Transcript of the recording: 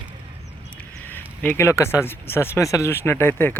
Vehicle యొక్క సస్పెన్సర్ చూసినట్టయితే.